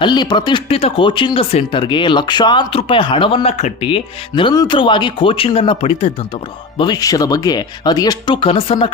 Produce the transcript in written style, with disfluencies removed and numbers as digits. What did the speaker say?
ಅಲ್ಲಿ ಪ್ರತಿಷ್ಠಿತ ಕೋಚಿಂಗ್ ಸೆಂಟರ್ಗೆ ಲಕ್ಷಾಂತರ ರೂಪಾಯಿ ಹಣವನ್ನ ಕಟ್ಟಿ ನಿರಂತರವಾಗಿ ಕೋಚಿಂಗ್ ಅನ್ನ ಪಡಿತಾ ಇದ್ದಂಥವರು. ಭವಿಷ್ಯದ ಬಗ್ಗೆ ಅದು ಎಷ್ಟು ಕನಸನ್ನ.